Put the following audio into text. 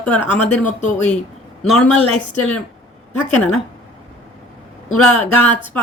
তো আর আমাদের মতো ওই নর্মাল লাইফস্টাইলের থাকে না, না ওরা গাছ।